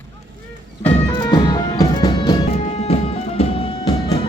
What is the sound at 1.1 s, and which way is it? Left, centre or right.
Music, centre.